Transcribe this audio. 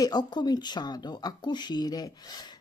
E ho cominciato a cucire.